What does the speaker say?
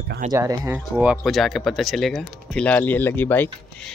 कहाँ जा रहे हैं वो आपको जाके पता चलेगा। फिलहाल ये लगी बाइक।